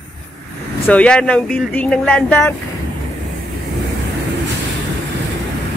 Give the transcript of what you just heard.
So yan ang building ng Land Bank.